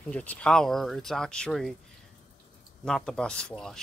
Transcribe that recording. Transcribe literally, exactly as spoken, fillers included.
Its power, it's actually not the best flush.